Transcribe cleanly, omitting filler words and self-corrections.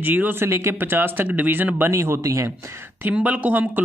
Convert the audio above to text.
0 से लेके 50 तक डिवीजन बनी होती हैं। थिम्बल को हम